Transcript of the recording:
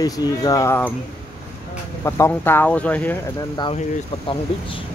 This is Patong Towers right here, and then down here is Patong Beach.